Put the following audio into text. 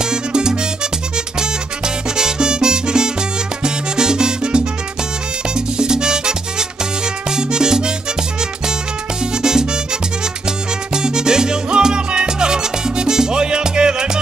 Desde un juramento voy a quedar.